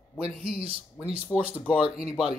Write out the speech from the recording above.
When he's forced to guard anybody